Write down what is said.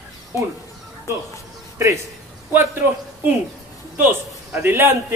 1, 2, 3, 4, 1, 2, adelante.